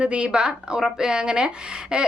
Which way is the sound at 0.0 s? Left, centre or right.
Right.